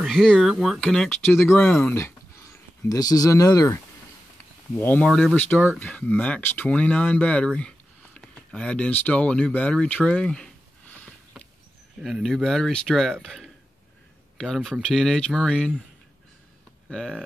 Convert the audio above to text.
Here where it connects to the ground. This is another Walmart EverStart Max 29 battery. I had to install a new battery tray and a new battery strap. Got them from T&H Marine.